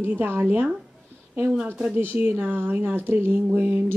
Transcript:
Italia e un'altra decina in altre lingue, in